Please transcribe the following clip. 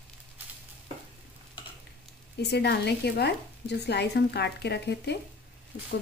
इसे डालने के बाद जो स्लाइस हम काट के रखे थे उसको।